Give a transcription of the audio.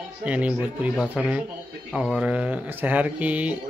यानी भोजपुरी भाषा में। और शहर की।